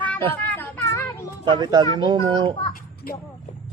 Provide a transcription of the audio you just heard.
Tabi-tabi mumu.